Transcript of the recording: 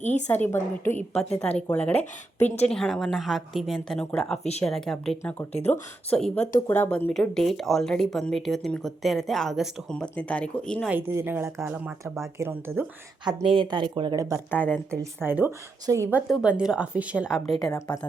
ಈ ಸಾರಿ ಬಂದುಬಿಟ್ಟು 20ನೇ ತಾರೀಕು ಒಳಗಡೆ ಪಿಂಚಣಿ ಹಣವನ್ನು ಹಾಕ್ತೀವಿ ಅಂತಲೂ ಕೂಡ ಅಫಿಷಿಯಲ್ ಆಗಿ ಅಪ್ಡೇಟ್ನ ಕೊಟ್ಟಿದ್ದರು. ಸೊ ಇವತ್ತು ಕೂಡ ಬಂದುಬಿಟ್ಟು ಡೇಟ್ ಆಲ್ರೆಡಿ ಬಂದುಬಿಟ್ಟು ಇವತ್ತು ನಿಮಗೆ ಗೊತ್ತೇ ಇರುತ್ತೆ, ಆಗಸ್ಟ್ 9ನೇ ತಾರೀಕು. ಇನ್ನು 5 ದಿನಗಳ ಕಾಲ ಮಾತ್ರ ಬಾಕಿ ಇರುವಂಥದ್ದು. 15ನೇ ತಾರೀಕು ಒಳಗಡೆ ಬರ್ತಾ ಇದೆ ಅಂತ ತಿಳಿಸ್ತಾ ಇದ್ರು. ಸೊ ಇವತ್ತು ಬಂದಿರೋ ಅಫಿಷಿಯಲ್ ಅಪ್ಡೇಟ್ ಏನಪ್ಪ.